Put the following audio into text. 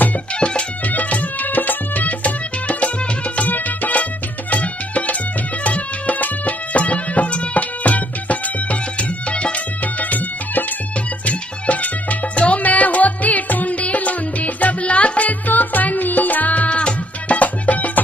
जो मैं होती टुंडी लुंडी जब लाते सो कन्या।